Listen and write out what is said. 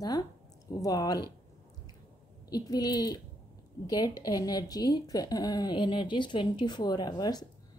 The wall. It will get energies 24 hours.